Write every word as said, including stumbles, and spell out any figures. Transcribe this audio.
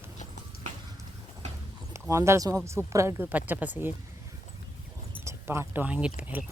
கோந்தால் சும்மா சூப்பராக இருக்குது, பச்சை பசையே. சரி, பாட்டு வாங்கிட்டு போயிடலாம்.